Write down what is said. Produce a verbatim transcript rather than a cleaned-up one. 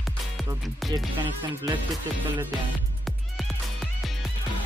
तो एक connection black से चेक कर लेते हैं।